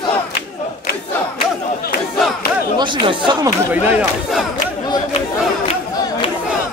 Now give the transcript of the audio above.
おかしいな、佐久間君がいないな。